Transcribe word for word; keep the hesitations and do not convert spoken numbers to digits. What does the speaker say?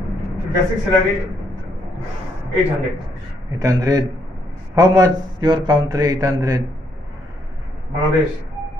Basic salary eight hundred. eight hundred. How much your country eight hundred? Bangladesh.